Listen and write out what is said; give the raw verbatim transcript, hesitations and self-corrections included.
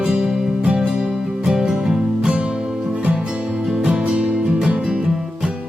(no speech)